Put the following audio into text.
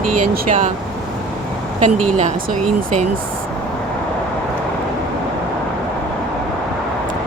Hindi yan siya kandila. So, incense.